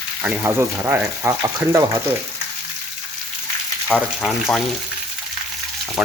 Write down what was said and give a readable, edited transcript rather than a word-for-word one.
आणि हा जो झरा आहे हा अखंड वाहतोय. फार छान पाणी. आपण.